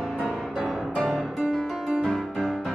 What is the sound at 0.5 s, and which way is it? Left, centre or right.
Music, centre.